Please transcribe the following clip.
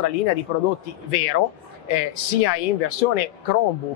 Linea di prodotti Vero, sia in versione Chromebook.